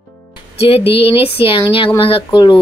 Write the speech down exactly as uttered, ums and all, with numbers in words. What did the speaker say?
Jadi ini siangnya aku masak.